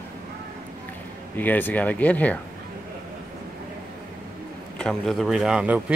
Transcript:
You guys got to get here. Come to the Redondo.